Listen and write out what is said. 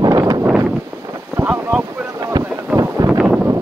Sound of করে দেওয়া।